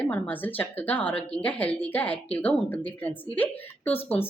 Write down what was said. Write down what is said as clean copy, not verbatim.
మన మజిల్ చక్కగా ఆరోగ్యంగా, హెల్తీగా, యాక్టివ్గా ఉంటుంది ఫ్రెండ్స్. ఇది 2 స్పూన్స్.